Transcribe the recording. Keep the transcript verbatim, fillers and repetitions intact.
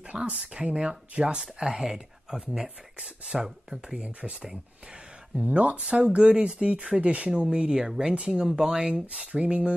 Plus came out just ahead of Netflix. So pretty interesting. Not so good is the traditional media, renting and buying streaming movies.